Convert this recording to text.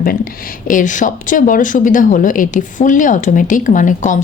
এর সবচেয়ে বড় সুবিধা হলো এটি ফুললি অটোমেটিক, মানে কম।